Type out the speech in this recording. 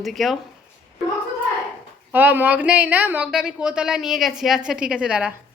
ওদিকেও। ও mug নেই না, মগটা আমি কোতলা নিয়ে গেছি। আচ্ছা ঠিক আছে, দাঁড়া।